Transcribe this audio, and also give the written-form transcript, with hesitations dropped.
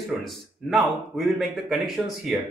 Students, now we will make the connections here.